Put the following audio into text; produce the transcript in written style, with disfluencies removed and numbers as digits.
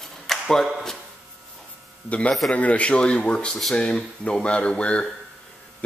But the method I'm going to show you works the same no matter where.